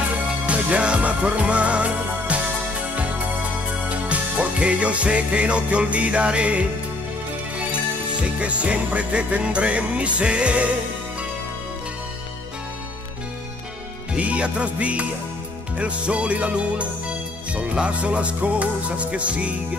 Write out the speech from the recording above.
Me llama tu hermano, porque yo sé que no te olvidaré, sé que siempre te tendré en mi ser. Día tras día, el sol y la luna son las solas cosas que siguen.